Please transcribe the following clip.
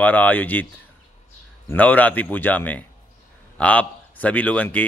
द्वारा आयोजित नवरात्रि पूजा में आप सभी लोगन के।